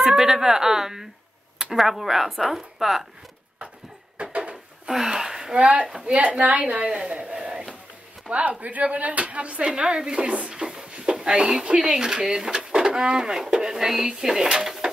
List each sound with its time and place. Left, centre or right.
0.0 s speech: centre
4.2 s drawer open or close: right
4.8 s a sound: centre
5.6 s a woman's voice: right
7.0 s a sound: right
8.3 s a woman's voice: right; by 14.7 s centre